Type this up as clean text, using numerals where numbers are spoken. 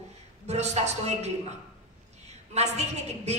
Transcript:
μπροστά στο έγκλημα. Μας δείχνει την